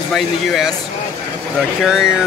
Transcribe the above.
Made in the U.S. The carrier.